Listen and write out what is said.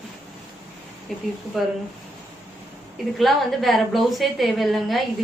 எப்படி இருக்கு பாருங்க. இதுக்கெல்லாம் வந்து வேற பிளவுஸே தேவையில்லைங்க. இது.